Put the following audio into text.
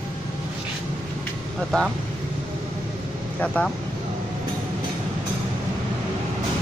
A8 K8.